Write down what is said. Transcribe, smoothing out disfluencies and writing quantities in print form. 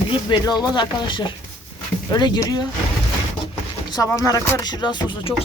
Belli olmaz arkadaşlar. Öyle giriyor. Samanlara karışır, nasıl olsa çok.